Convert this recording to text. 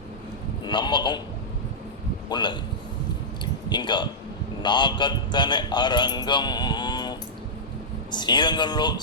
నమ్మకం ఉన్నది. ఇంకా నాకత్తనే అరంగం, శ్రీరంగంలో.